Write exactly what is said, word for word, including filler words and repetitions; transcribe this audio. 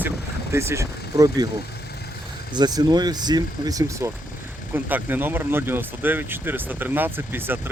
Тисяч пробігу. За ціною сім тисяч вісімсот. Контактний номер нуль дев'яносто дев'ять чотириста тринадцять п'ятдесят три.